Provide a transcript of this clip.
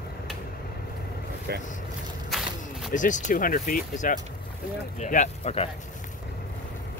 Okay. Is this 200 feet? Is that? Yeah. Yeah. Okay.